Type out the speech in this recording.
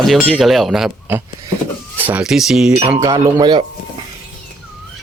30 นาทีก็แล้วนะครับเอา สากที่ 4ทำการลงไปแล้ว